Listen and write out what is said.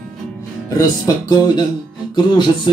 Распокойно кружится.